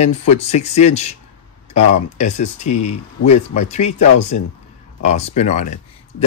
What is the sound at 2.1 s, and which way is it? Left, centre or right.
Speech, centre.